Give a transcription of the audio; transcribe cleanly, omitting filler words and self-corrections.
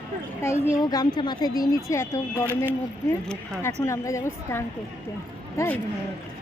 তাই যে ও গামছা মাথায় দিয়ে নিচ্ছে এত গরমের মধ্যে। এখন আমরা যাবো স্নান করতে, তাই।